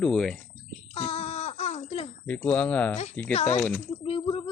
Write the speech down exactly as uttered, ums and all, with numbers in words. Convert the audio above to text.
dua eh? Ah, ah, itulah. Lebih kurang lah, tiga Eh, tak, tahun. dua ribu dua puluh.